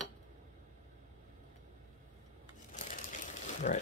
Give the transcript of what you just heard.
Right.